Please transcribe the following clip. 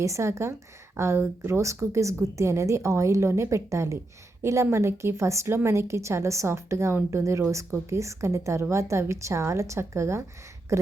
వేసాక ఆ rose cookies గుత్తి అనేది ఆయిల్లోనే పెట్టాలి. ఇలా మనకి ఫస్ట్లో మనకి చాలా సాఫ్ట్గా ఉంటుంది రోజ్ కుకీస్, కానీ తర్వాత అవి చాలా చక్కగా.